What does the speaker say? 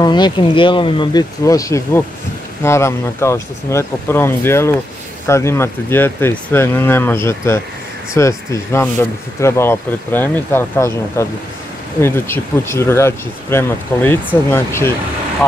U nekim dijelovima biti loši zvuk, naravno, kao što sam rekao u prvom dijelu, kad imate dijete i sve, ne možete sve stići, znam da bi se trebalo pripremiti, ali kažem, kad idući put ću drugačije spremat kolica, znači.